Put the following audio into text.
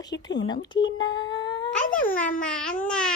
คิดถึงน้องจีนนะ คิดถึงมาม่านะ。